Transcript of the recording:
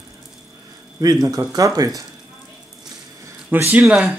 Видно, как капает. Но сильно